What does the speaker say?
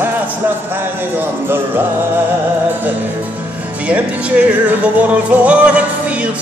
Hats left hanging on the rack there. The empty chair, the wooden floor, it feels.